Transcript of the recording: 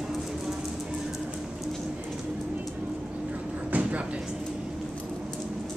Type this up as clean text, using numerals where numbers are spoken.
Drop her. Drop Daisy.